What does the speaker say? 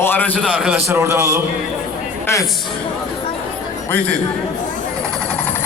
O aracı da arkadaşlar oradan alalım. Evet. Muhittin.